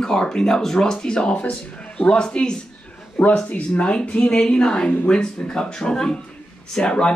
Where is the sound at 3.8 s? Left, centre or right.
Left.